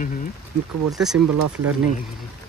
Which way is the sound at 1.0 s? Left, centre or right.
Centre.